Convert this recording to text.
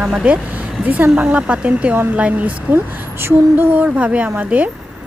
আমাদের Jisan Bangla পাতেন্তে online school সুন্দরভাবে আমাদের।